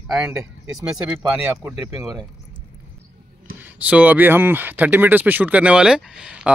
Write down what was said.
And इसमें से भी पानी आपको ड्रिपिंग हो रहा है। सो अभी हम 30 मीटर्स पे शूट करने वाले।